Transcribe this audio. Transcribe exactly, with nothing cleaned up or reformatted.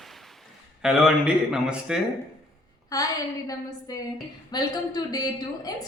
Hello అండి, నమస్తే. Hi అండి, నమస్తే. Welcome to day two in.